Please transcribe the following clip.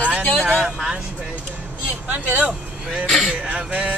Đi chơi chứ. Mai anh về chứ. Gì? Mai anh về đâu? Về.